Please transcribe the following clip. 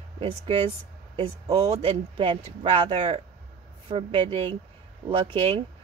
Miss Grizz is old and bent, rather forbidding looking.